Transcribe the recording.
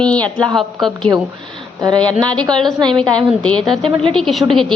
मी यातला half cup घेऊ. तर यांना आधी कळलंच नाही मी काय म्हणते, तर ते म्हटलं ठीक आहे, शूट घेते.